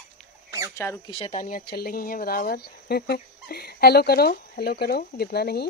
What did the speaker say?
और चारू की शैतानियाँ चल रही हैं बराबर। हेलो करो, हेलो करो, गिरना नहीं।